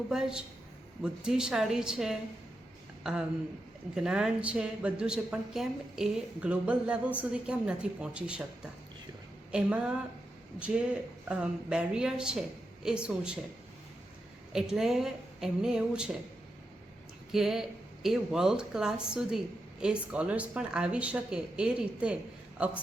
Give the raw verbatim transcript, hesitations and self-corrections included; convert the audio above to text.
ખૂબ જ બુદ્ધિશાળી છે, અમ, જ્ઞાન છે, બધું છે, પણ કેમ એ ગ્લોબલ લેવલ સુધી કેમ નથી પહોંચી શકતા? એમાં જે બેરિયર છે એ શું છે? એટલે એમને એવું છે કે એ વર્લ્ડ ક્લાસ સુધી એ સ્કોલર્સ પણ આવી શકે એ રીતે.